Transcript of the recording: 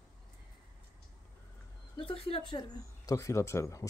No to chwila przerwy. To chwila przerwy.